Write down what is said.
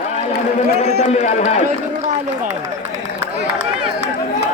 আলহাজের জন্য করতালি আলহাজ।